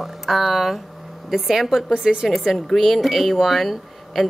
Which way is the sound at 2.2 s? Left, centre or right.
Centre.